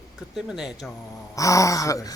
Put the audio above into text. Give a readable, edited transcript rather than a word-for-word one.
그 때문에 저 아.